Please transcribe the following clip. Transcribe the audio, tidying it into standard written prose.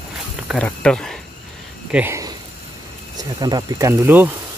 Berkarakter. Oke, saya akan rapikan dulu.